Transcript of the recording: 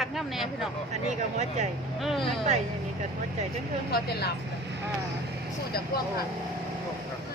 งามแน่พี่น้อง อันนี้ก็หัวใจ เออ ข้างใต้อย่างนี้ก็หัวใจเทิง เขาจะหลับ สู้จากพวกค่ะ